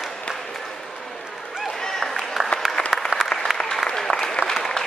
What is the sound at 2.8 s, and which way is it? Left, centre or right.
Applause, left.